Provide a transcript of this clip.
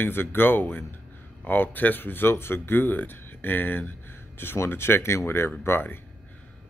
Things are go and all test results are good, and just wanted to check in with everybody.